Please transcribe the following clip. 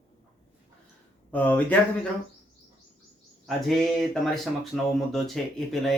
વિદ્યાર્થી મિત્રો, આજે તમારી સમક્ષ નવો મુદ્દો છે. એ પહેલાં.